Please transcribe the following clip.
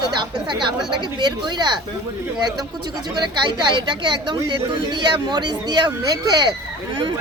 যদি আপেল থাকে, আপেলটাকে বের কইরা একদম কুচি কুচি করে কাইটা এটাকে একদম তেঁতুল দিয়ে মরিচ দিয়ে মেখে।